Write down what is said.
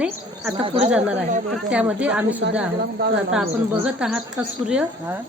आता पुढे जाणार आहे, तर त्यामध्ये आम्ही सुद्धा आहोत. तर आता आपण बघत आहात का सूर्य.